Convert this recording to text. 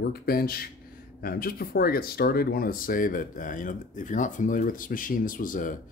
Workbench. Just before I get started, I want to say that, you know, if you're not familiar with this machine, this was a